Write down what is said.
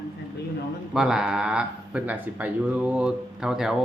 ซั่นไปอยู่หนองเลิง บ่ล่ะเพิ่นอาจสิไปอยู่แถวแถว